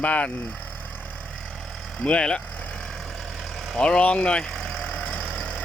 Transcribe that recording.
บ้าน เมื่อยแล้ว ขอลองหน่อย